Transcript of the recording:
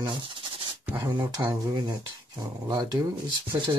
I have no time ruin it. All I do is put it.